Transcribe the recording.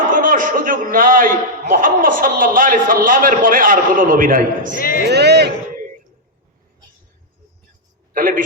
কোনো সুযোগ নাই। মুহাম্মদ সাল্লাল্লাহু আলাইহি সাল্লামের পরে আর কোনো নবী নাই। তাহলে।